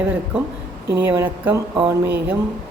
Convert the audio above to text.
அனைவருக்கும் இனிய வணக்கம். ஆன்மீகம்.